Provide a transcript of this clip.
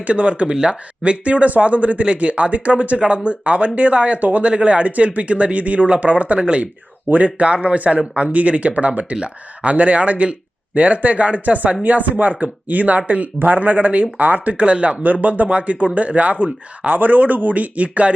ക്കുന്നവർക്കുമില്ല. വ്യക്തിയുടെ സ്വാതന്ത്ര്യത്തിലേക്ക് അതിക്രമിച്ച് കടന്ന് അവന്റേതായ തോന്നലുകളെ അടിച്ചേൽപ്പിക്കുന്ന രീതിയിലുള്ള പ്രവർത്തനങ്ങളെയും ഒരു കാരണവശാലും അംഗീകരിക്കപ്പെടാൻ പറ്റില്ല. അങ്ങനെയാണെങ്കിൽ നേരത്തെ കാണിച്ച സന്യാസിമാർക്കും ഈ നാട്ടിൽ ഭരണഘടനയും ആർട്ടിക്കിളെല്ലാം നിർബന്ധമാക്കിക്കൊണ്ട് രാഹുൽ അവരോടുകൂടി ഇക്കാര്യം